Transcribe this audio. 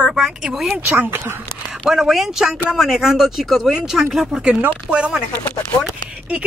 Burbank y voy en chancla. Bueno, voy en chancla manejando, chicos. Voy en chancla porque no puedo manejar con tacón. Y